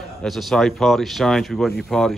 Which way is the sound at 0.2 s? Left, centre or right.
Centre.